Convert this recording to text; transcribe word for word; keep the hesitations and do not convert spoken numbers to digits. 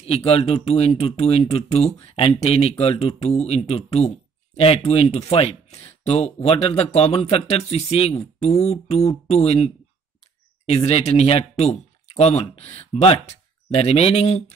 equal to two into two into two and ten equal to two into two, uh, two into five. So what are the common factors? We see two, two, two in is written here two common, but the remaining.